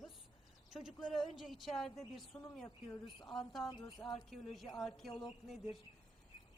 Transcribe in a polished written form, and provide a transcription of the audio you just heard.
Çocuklara önce içeride bir sunum yapıyoruz. Antandros, arkeoloji, arkeolog nedir?